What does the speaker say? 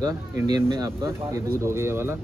Indian में आपका ये दूध हो गया ये वाला।